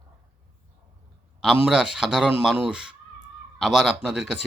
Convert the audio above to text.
আমরা সাধারণ মানুষ আবার আপনাদের কাছে।